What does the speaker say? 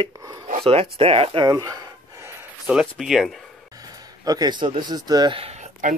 So that's that. So let's begin. Okay, so this is the